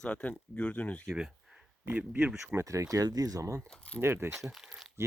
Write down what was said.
Zaten gördüğünüz gibi 1,5 metre geldiği zaman neredeyse.